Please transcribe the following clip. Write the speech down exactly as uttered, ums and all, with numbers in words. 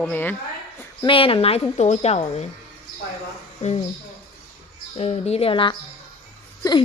แหมแม่น่ะหมายถึงตัวเจ้าแหม ปล่อยวะ อืมเออ ดีแล้วละ